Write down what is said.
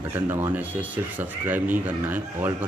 Button दबाने से सिर्फ सब्सक्राइब नहीं करना है, ऑल पर।